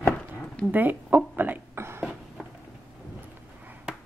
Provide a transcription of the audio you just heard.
De Opalite.